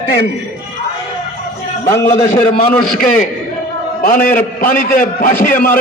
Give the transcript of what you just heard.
Team বাংলাদেশের মানুষকে বানের পানিতে ভাসিয়ে মারে।